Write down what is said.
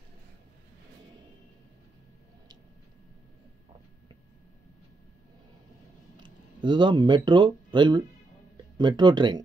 இதுதான் metro rail, metro train.